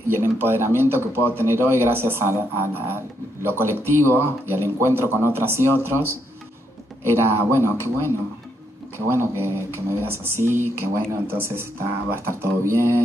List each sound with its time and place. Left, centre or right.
0.1 s a man's voice: right